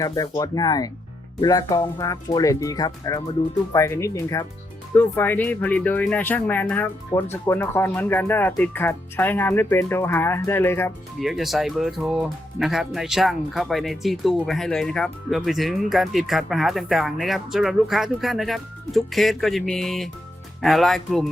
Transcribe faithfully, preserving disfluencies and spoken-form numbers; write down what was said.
ครับ backwash ง่าย เวลากรองครับ flow rate ดีครับเรามาดูตู้ไฟกันนิดนึงครับ ตู้ไฟนี้ผลิตโดยนายช่างแมนนะครับคนสกลนครเหมือนกันถ้าติดขัดใช้งานไม่เป็นโทรหาได้เลยครับ เดี๋ยวจะใส่เบอร์โทรนะครับนายช่างเข้าไปในที่ตู้ไปให้เลยนะครับรวมไปถึงการติดขัดปัญหาต่างๆนะครับสำหรับลูกค้าทุกท่านนะครับ ทุกเคสก็จะมี ไลน์กลุ่ม